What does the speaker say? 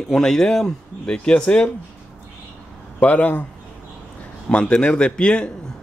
Una idea de qué hacer para mantener de pie.